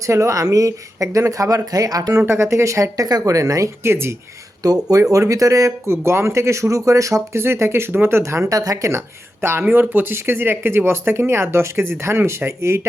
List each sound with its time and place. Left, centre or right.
0.1 s speech: right
2.2 s speech: right
3.1 s speech: right
3.8 s speech: right
4.6 s speech: right
8.2 s speech: right
9.4 s speech: right